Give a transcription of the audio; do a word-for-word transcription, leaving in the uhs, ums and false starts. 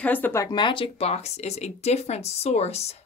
Because the Black Magic box is a different source.